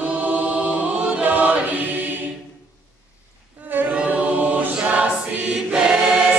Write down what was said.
Údolí. Rúža si.